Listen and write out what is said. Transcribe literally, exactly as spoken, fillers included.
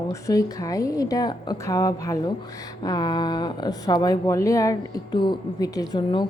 অবশ্যই খাই, এটা খাওয়া ভালো, সবাই বলে, আর একটু পেটের জন্য।